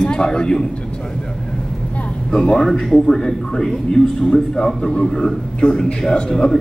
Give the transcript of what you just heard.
Entire unit. The large overhead crane used to lift out the rotor, turbine shaft, and other